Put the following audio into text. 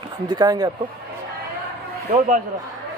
हम दिखाएंगे आपको। डबल बाजरा।